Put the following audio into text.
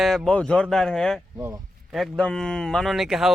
બહુ જોરદાર છે. વાહ વાહ. એકદમ માનો નહીં કે હાવ.